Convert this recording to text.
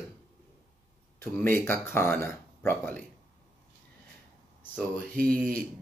to make a corner properly. So he